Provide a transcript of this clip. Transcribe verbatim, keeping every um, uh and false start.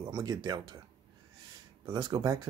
I'm gonna get Delta. But let's go back to